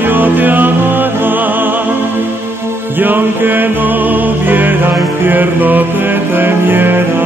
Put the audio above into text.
Yo te amara, y aunque no hubiera infierno te temiera.